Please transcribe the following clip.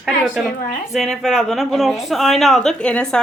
Her Hadi bakalım. şey var. Zeynep ver ablana. Bunu okusun. Ayna aldık. Enes.